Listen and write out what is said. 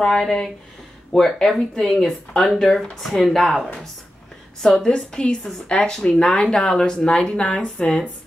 Friday, where everything is under $10. So this piece is actually $9.99.